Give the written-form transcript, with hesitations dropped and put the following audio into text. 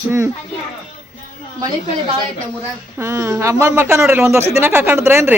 ಮಳಿ ಪಳಿ ಭಾಳ ಐತೆ ನಮ್ಮೂರಾಗ. ಅಮ್ಮನ ಮಕ್ಕ ನೋಡ್ರಿ, ಒಂದ್ ವರ್ಷ ದಿನ ಹಾಕೊಂಡಿದ್ರೇನ್ರಿ?